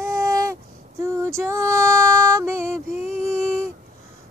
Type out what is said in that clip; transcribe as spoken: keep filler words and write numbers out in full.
तू में भी।